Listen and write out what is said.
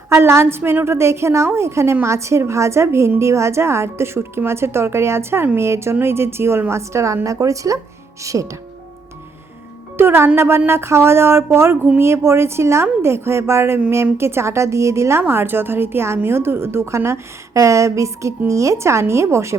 আর lunch মেনুটা দেখে নাও, এখানে মাছের ভাজা, ভেন্ডি ভাজা, আর তো শুটকি মাছের তরকারি আছে, আর মেয়ের জন্য এই যে জিওল মাছটা রান্না করেছিলাম সেটা। তো রান্না বান্না খাওয়া দাওয়ার পর ঘুমিয়ে পড়েছিলাম। দেখো এবার ম্যামকে চাটা দিয়ে দিলাম, আর যথারীতি আমিও দুখানা বিস্কিট নিয়ে চা নিয়ে বসে।